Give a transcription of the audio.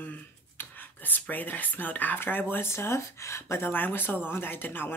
The spray that I smelled after I bought stuff, but the line was so long that I did not want.